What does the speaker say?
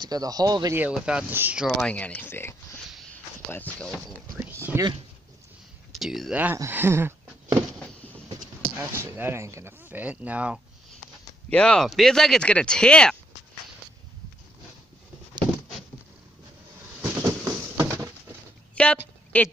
To go the whole video without destroying anything. Let's go over here. Do that. Actually, that ain't gonna fit now. Yo, feels like it's gonna tip. Yep, it